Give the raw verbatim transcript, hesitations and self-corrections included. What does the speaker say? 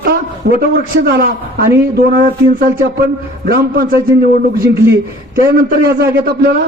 वटवृक्ष झाला आणि दोन हजार तीन सालची आपण ग्रामपंचायतची निवडणूक जिंकली. त्यानंतर या जागेत आपल्याला.